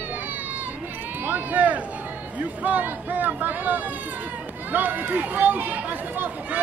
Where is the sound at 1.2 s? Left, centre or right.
Right.